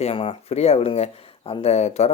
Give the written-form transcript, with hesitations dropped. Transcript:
ஃப்ரீயாக விடுங்க. அந்த துறை.